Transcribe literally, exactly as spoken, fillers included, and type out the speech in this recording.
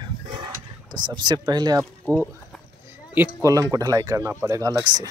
तो सबसे पहले आपको एक कॉलम को ढलाई करना पड़ेगा अलग से।